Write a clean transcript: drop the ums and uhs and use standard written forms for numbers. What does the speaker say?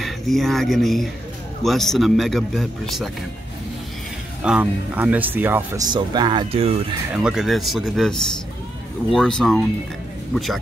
The agony. Less than a megabit per second. I miss the office so bad, dude. And look at this, look at this. Warzone, which I